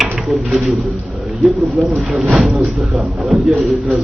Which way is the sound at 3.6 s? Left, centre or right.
Right.